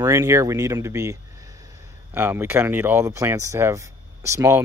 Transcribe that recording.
We're in here, we need them to be, we kind of need all the plants to have small